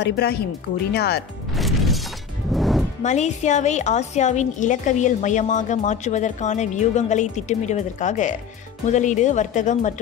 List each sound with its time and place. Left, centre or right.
0.0 s speech: left
1.5 s music: centre
3.0 s a woman's voice: left